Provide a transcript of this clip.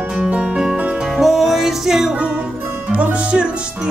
Pois eu vou mexer o destino.